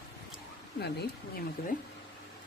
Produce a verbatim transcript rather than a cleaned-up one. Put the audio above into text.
മതി. ഇനി നമുക്കിത്.